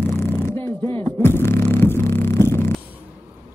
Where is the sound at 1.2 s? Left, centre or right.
Left.